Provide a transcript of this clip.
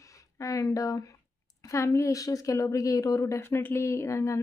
And family issues ಕೆಲವೊಬ್ಬರಿಗೆ ಇರೋರು definitely ನನಗೆ.